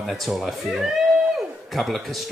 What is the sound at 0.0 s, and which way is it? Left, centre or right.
Speech, centre.